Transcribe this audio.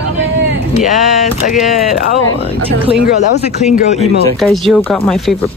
Yes, I get. Oh, clean girl. That was a clean girl emote. Guys, Gio got my favorite.